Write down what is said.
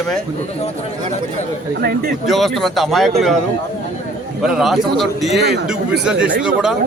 ఉద్యోగస్తులంతా అమాయకులు కాదు. మరి రాష్ట్ర ప్రభుత్వం డిఏ ఎందుకు విడుదల చేసిందో కూడా.